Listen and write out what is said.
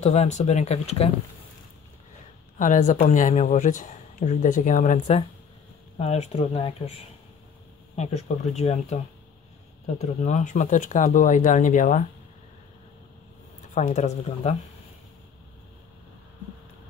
Przygotowałem sobie rękawiczkę, ale zapomniałem ją włożyć. Już widać, jakie mam ręce, ale już trudno, jak już pobrudziłem, to trudno. Szmateczka była idealnie biała. Fajnie teraz wygląda.